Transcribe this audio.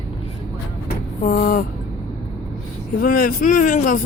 와, 이번에 스물생각.